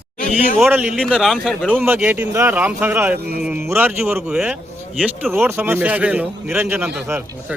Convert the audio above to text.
ಈ ರೋಡಲ್ಲಿ ಇಲ್ಲಿಂದ ರಾಮಸಾಗರ ಬೆಳಗುಂಬ ಗೇಟಿಂದ ರಾಮಸಾಗರ ಮುರಾರ್ಜಿವರೆಗೂ ಎಷ್ಟು ರೋಡ್ ಸಮಸ್ಯೆ ಆಗಿದೆ. ನಿರಂಜನ್ ಅಂತ ಸರ್.